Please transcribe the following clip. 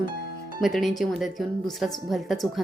मैत्रिणींची मदत घेऊन दुसराच भलताच उखाणा.